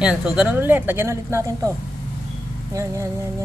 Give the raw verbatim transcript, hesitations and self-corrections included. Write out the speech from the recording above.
Yan, so ganun ulit. Lagyan ulit natin to. Yan, yan, yan, yan.